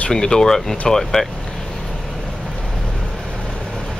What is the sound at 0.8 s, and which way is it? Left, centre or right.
Vehicle, centre.